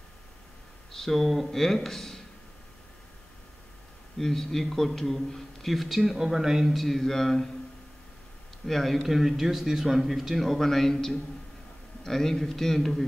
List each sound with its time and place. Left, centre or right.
0.9 s speech: centre
4.2 s speech: centre
6.7 s speech: centre
8.6 s speech: centre